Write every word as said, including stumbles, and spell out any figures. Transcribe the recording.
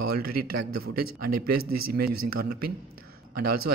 Already tracked the footage and I placed this image using corner pin, and also